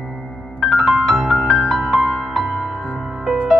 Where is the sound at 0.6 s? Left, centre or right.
Centre.